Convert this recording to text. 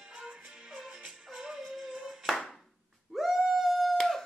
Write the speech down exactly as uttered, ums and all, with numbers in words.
Woo!